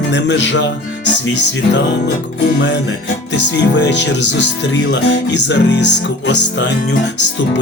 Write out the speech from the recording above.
Не межа, свій світанок у мене, ти свій вечір зустріла і за риску останню ступила.